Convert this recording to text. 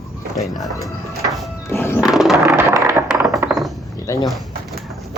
Try natin. Kita nyo.